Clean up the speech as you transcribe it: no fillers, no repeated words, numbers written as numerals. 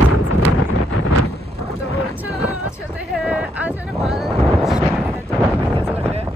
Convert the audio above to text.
तो चलो चलते हैं। आज मैंने बाल तो कैसा लग रहा है?